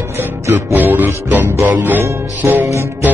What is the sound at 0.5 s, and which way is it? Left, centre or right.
Music, right.